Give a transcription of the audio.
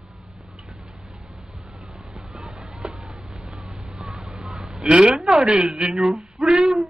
E narizinho frio.